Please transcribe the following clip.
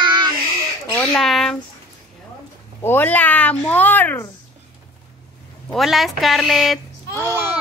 Hola. Hola, amor. Hola, Scarlett. Hola.